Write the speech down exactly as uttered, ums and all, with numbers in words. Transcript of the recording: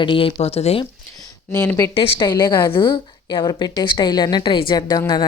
Ready అయిపోతుంది. నేను పెట్టే స్టైలే కాదు, ఎవరు పెట్టే స్టైల్ అయినా ట్రై చేద్దాం కదా.